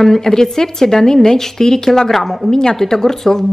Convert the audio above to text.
В рецепте даны на 4 килограмма. У меня тут огурцов